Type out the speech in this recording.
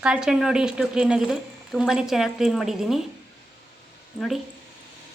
ಕಾಲ್ಚಂಡು ನೋಡಿ ಎಷ್ಟು ಕ್ಲೀನಾಗಿದೆ, ತುಂಬಾ ಚೆನ್ನಾಗಿ ಕ್ಲೀನ್ ಮಾಡಿದ್ದೀನಿ ನೋಡಿ.